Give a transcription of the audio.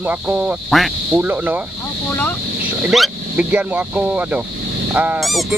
Mo ako pulo, no? Oh, pulo? So, hindi, bigyan mo ako, ano, okay.